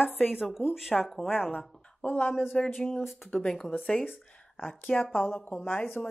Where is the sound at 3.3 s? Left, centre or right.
Centre.